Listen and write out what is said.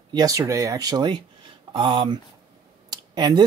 Yesterday, actually. And this